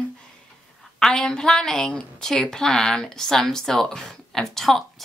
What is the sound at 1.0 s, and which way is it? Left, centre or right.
A woman's voice, centre.